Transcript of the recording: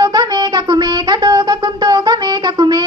తోక మేకకు మేక తోకకు తోక మేకకు.